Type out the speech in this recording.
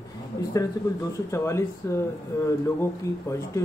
इस तरह से कुल 244 लोगों की पॉजिटिव।